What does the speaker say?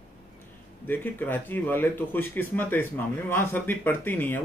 देखिए, कराची वाले तो खुशकिस्मत है इस मामले में, वहाँ सर्दी पड़ती नहीं है।